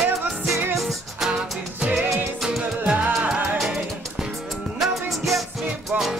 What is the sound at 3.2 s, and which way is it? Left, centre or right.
Music, right.